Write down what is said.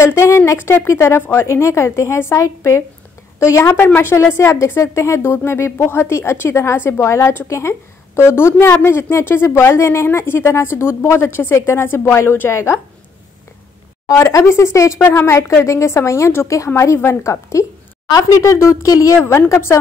चलते हैं next step की तरफ और इन्हें करते हैं साइड पे। तो यहाँ पर माशाल्लाह से आप देख सकते हैं दूध में भी बहुत ही अच्छी तरह से बॉयल आ चुके हैं। तो दूध में आपने जितने अच्छे से बॉयल देने हैं ना, इसी तरह से दूध बहुत अच्छे से एक तरह से बॉयल हो जाएगा। और अब इस स्टेज पर हम ऐड कर देंगे सेवइयाँ, जो कि हमारी 1 कप थी। हाफ लीटर दूध के लिए 1 कप।